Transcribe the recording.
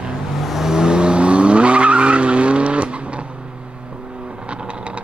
(no speech)